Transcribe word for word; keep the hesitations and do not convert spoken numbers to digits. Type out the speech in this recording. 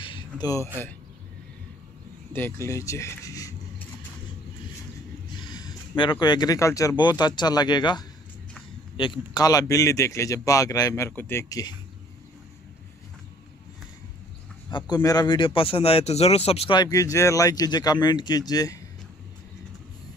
दो है, देख लीजिए। मेरे को एग्रीकल्चर बहुत अच्छा लगेगा। एक काला बिल्ली देख लीजिए, भाग रहा है मेरे को देख के। आपको मेरा वीडियो पसंद आए तो ज़रूर सब्सक्राइब कीजिए, लाइक कीजिए, कमेंट कीजिए।